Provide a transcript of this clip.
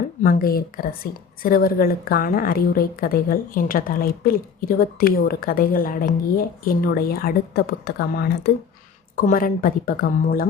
மங்கையர்க்கரசி. சிறுவர்களுக்கான அறிவுரைக் கதைகள் என்ற தலைப்பில் 21 கதைகள் அடங்கிய என்னுடைய அடுத்த புத்தகமானது குமரன் பதிப்பகம் மூலம்.